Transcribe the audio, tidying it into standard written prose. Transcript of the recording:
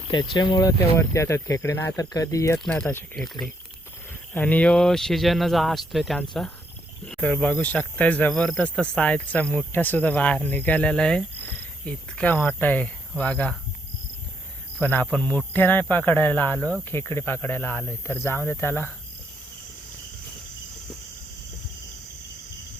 त्याच्यामुळं त्यावरती येतात खेकडे, नाही तर कधी येत नाहीत असे खेकडे. आणि यो सीजनच असतोय त्यांचा. तर बघू शकताय, जबरदस्त साईजचा मोठ्या सुद्धा बाहेर निघालेला आहे. इतका मोठा आहे वाघा. पण आपण मोठे नाही पकडायला आलो, खेकडे पकडायला आलोय. तर जाऊ दे त्याला.